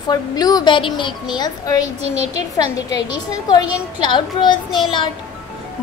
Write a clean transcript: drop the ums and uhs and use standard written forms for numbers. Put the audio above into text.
For blueberry milk nails originated from the traditional Korean cloud rose nail art.